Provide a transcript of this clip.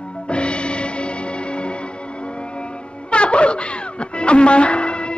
బాబు! అమ్మా.